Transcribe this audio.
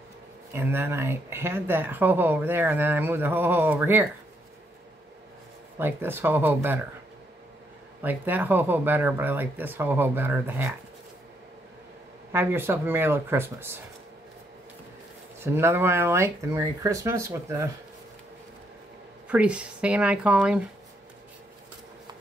And then I had that ho-ho over there, and then I moved the ho-ho over here. Like this ho-ho better. Like that ho-ho better, but I like this ho-ho better, the hat. Have yourself a Merry Little Christmas. It's another one I like, the Merry Christmas with the pretty Santa, I call him.